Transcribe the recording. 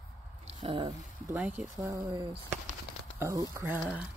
Blanket flowers, okra.